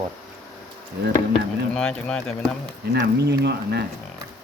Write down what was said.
เออเติมน้ำไป จักหน้อยจักหน้อยเติมไปน้ำ ไอ้น้ำมีเยอะๆนะ